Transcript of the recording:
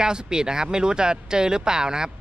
9 speed นะครับ ไม่รู้จะเจอหรือเปล่านะครับ